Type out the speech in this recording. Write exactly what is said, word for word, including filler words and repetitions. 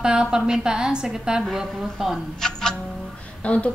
Total permintaan sekitar dua puluh ton. Oh. Nah, untuk